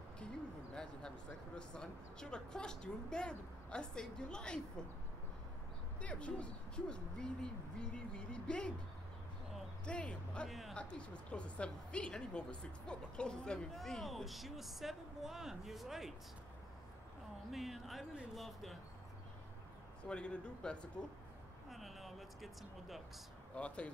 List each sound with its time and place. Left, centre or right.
0.7 s speech: centre
5.9 s speech: centre
9.8 s speech: centre
10.5 s speech: centre
10.8 s speech: centre
13.7 s speech: centre
17.5 s speech: centre
20.1 s speech: centre
21.6 s speech: centre
23.5 s speech: centre